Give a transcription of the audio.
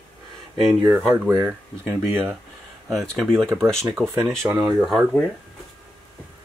And your hardware is going to be it's going to be like a brushed nickel finish on all your hardware.